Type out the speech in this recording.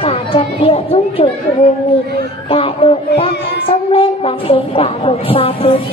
Cả trận địa rung chuyển mù mịt, đại đội ta xông lên bắn trúng quả mực phá thứ.